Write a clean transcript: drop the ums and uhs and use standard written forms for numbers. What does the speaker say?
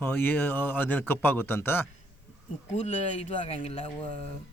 ಅದೇನು ಕಪ್ಪಾಗುತ್ತಂತ? ಕೂದಲು ಇದು ಆಗಂಗಿಲ್ಲ.